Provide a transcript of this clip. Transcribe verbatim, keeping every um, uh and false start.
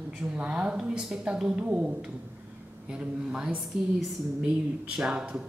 De um lado e espectador do outro. Era mais que esse meio teatro.